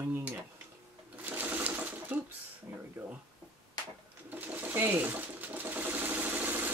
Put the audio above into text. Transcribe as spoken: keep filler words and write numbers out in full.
It. Oops, here we go. Okay.